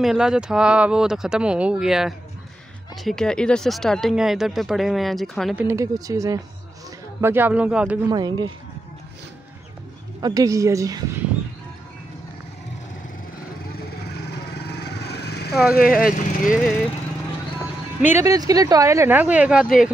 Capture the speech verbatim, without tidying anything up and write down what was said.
मेला जो था वो तो ख़त्म हो गया है, ठीक है। इधर से स्टार्टिंग है, इधर पे पड़े हुए हैं जी खाने पीने की कुछ चीज़ें, बाकी आप लोगों को आगे घुमाएंगे। आगे की है जी, आगे है जी ये। मेरे भी इसके लिए टॉय लेना है कोई एक आध देख।